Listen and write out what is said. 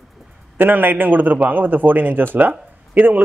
தின் and லைட்லையும் கொடுத்துருப்பாங்க with 14 இன்ச்சஸில். இது உங்களுக்கு.